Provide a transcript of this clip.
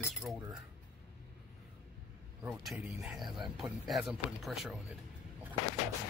This rotor rotating as I'm putting pressure on it. Of course.